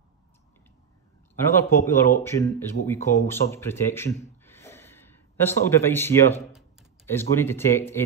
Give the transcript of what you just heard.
Another popular option is what we call surge protection. This little device here is going to detect